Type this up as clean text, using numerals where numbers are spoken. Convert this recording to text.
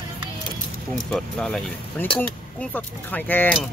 กุ้งสดแล้วอะไรอีก วันนี้กุ้งสดหอยแครง